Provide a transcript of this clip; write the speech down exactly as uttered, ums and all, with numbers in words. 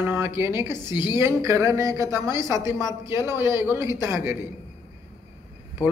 කියන එක සිහියෙන් කරන එක තමයි සතිමත් කියලා ඔය ඒගොල්ලෝ හිතාගෙන ඉන්නේ.